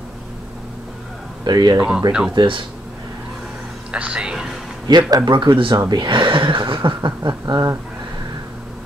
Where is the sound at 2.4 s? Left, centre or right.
Right.